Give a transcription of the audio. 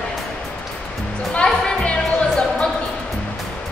So my favorite animal is a monkey.